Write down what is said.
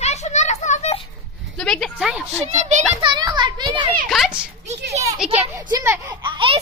Sen şunlara saldır. Dur bekle sen yap. Şimdi beni tanıyorlar beni. Kaç? İki. İki. Şimdi.